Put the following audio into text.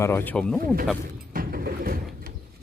มารอชมนู่นครับ